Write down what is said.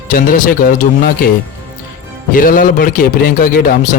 Chandrashekhar Jumnake, Hiralal Bhadke, Priyanka Gedam.